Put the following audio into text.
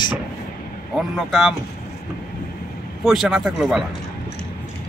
অন্য কাম পয়সা না থাকলেও বালা।